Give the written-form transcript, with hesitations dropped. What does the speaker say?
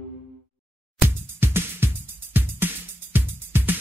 (no speech)